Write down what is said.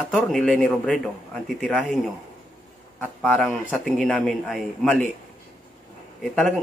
Attorney Leni Robredo ang titirahin nyo at parang sa tingin namin ay mali, eh talagang